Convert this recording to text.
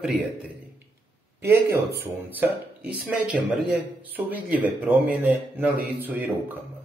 Prijatelji, pjege od sunca i smeđe mrlje su vidljive promjene na licu i rukama.